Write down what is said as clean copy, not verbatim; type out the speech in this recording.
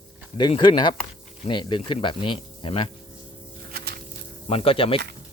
ดึงขึ้นนะครับ นี่ดึงขึ้นแบบนี้เห็นไหม มันก็จะไม่